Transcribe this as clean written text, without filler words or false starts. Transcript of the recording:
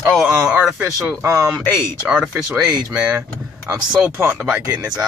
Oh, Artificial Age, man. I'm so pumped about getting this.